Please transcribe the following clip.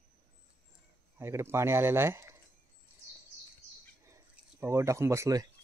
इकडे पाणी आलेलं आहे, पगोळ टाकून बसलोय.